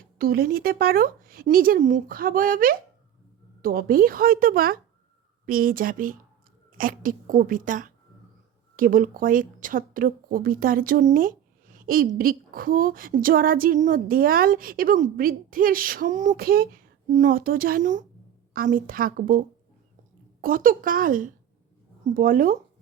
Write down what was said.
তুলে নিতে পারো নিজের মুখাবয়বে, তবেই হয়তোবা পেয়ে যাবে একটি কবিতা। কেবল কয়েক ছত্র কবিতার জন্যে এই বৃক্ষ, জরাজীর্ণ দেয়াল এবং বৃদ্ধের সম্মুখে নতজানু আমি থাকব কতকাল বলো?